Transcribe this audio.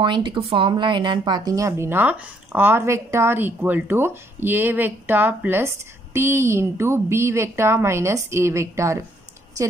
பாயிண்ட்டுக்கு formula என்னன்னு பார்த்தீங்க அப்படின்னா r vector equal to a vector plus t into b vector minus a vector. சரி.